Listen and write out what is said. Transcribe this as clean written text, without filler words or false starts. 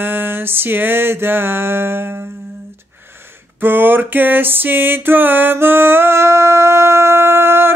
Ansiedad, porque sin tu amor.